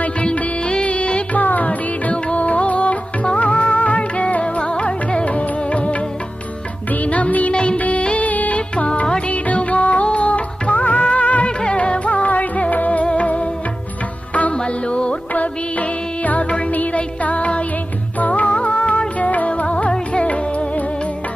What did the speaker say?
மகிழ்ந்து பாடிடுவோம் வாழ்க வாழ்க. தினம் நினைந்து பாடிடுவோம் வாழ்க வாழ்க. அமலோற்பவியே அருள் நிறைத்தாயே வாழ்க வாழ்க.